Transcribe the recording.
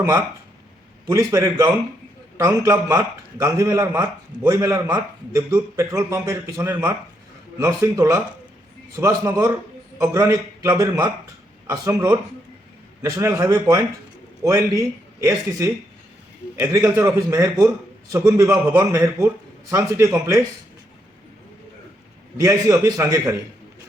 মাঠ, police parade ground, town club মাঠ, গান্ধী মেলার মাঠ, বই মেলার মাঠ, দেবদূত পেট্রোল পাম্পের পিছনের মাঠ, নরসিংতলা, সুভাষনগর অগ্রণী ক্লাবের মাঠ, Ashram road, national highway point, OLD, ASTC, agriculture office Meherpur, Shagun Bibah Bhavan Meherpur, Sun City complex, DIC office Rangirkhari.